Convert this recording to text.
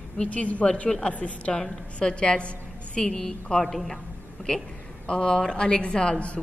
Which is virtual assistant such as Siri, Cortana, okay, or Alexa also.